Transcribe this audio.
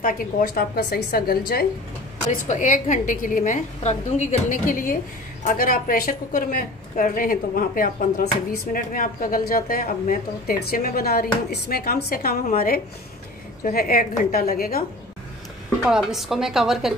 ताकि गोश्त आपका सही सा गल जाए। और इसको 1 घंटे के लिए मैं रख दूंगी गलने के लिए। अगर आप प्रेशर कुकर में कर रहे हैं तो वहाँ पे आप 15 से 20 मिनट में आपका गल जाता है। अब मैं तो देगचे में बना रही हूँ, इसमें कम से कम हमारे जो है 1 घंटा लगेगा। और अब इसको मैं कवर कर।